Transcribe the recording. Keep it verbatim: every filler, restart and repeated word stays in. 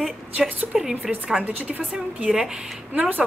Cioè, super rinfrescante, cioè ti fa sentire, non lo so.